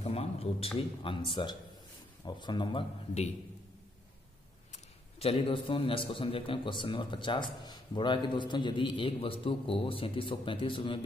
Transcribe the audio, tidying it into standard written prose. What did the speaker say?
का मान √3 answer, option number D. चलिए दोस्तों नेक्स्ट क्वेश्चन देखते हैं, क्वेश्चन नंबर 50। बोला है कि दोस्तों यदि एक वस्तु को 3735 रुपये में।